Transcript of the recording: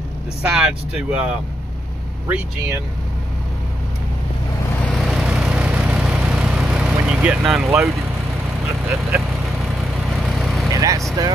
Decides to regen when you're getting unloaded. And that stuff.